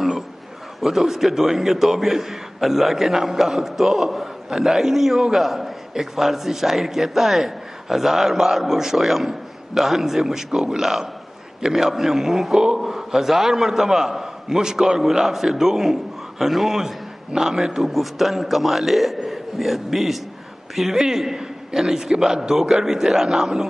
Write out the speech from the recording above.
लो। वो तो उसके धोएंगे तो भी अल्लाह के नाम का हक तो अदा ही नहीं होगा। एक फारसी शायर कहता है, हजार बार बोशोयम दहन से मुश्को गुलाब, कि मैं अपने मुंह को हजार मर्तबा मुश्क और गुलाब से धोऊं, हनूज नामे तू गुफ्तन कमाले बेअदबीस, फिर भी यानी इसके बाद धोकर भी तेरा नाम लूं।